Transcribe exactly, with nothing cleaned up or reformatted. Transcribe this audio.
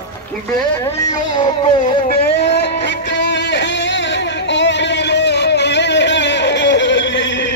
बेटियों को देखते हैं और रोते हैं।